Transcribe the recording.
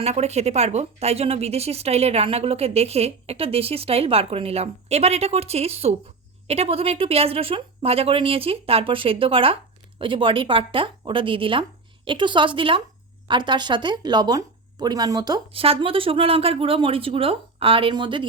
রান্না করে খেতে পারবো, তাই জন্য বিদেশি স্টাইলের রান্নাগুলোকে দেখে একটা দেশি স্টাইল বার করে নিলাম। এবার এটা করছি স্যুপ। এটা প্রথমে একটু পেঁয়াজ রসুন ভাজা করে নিয়েছি, তারপর সেদ্ধ করা ওই যে বডির পার্টটা ওটা দিয়ে দিলাম, একটু সস দিলাম, আর তার সাথে লবণ পরিমাণ মতো, স্বাদ মতো শুকনো লঙ্কার গুঁড়ো, মরিচ গুঁড়ো, আর এর মধ্যে।